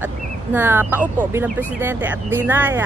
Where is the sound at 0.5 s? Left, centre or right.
Centre.